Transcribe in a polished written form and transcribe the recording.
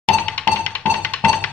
(no speech)